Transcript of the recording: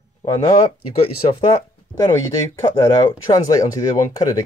Line that up, you've got yourself that. Then all you do, cut that out, translate onto the other one, cut it again.